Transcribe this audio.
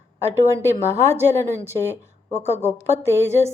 అటువంటి మహాజల నుంచే ఒక గొప్ప తేజస్సు.